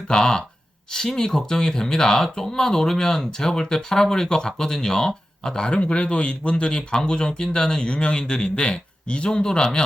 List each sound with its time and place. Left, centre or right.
0.1 s speech: centre